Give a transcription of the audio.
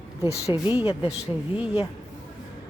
Дешевіє, дешевіє.